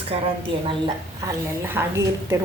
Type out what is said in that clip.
ಅಂತ ಏನಲ್ಲ, ಅಲ್ಲೆಲ್ಲ ಹಾಗೆ ಇರುತ್ತೆ.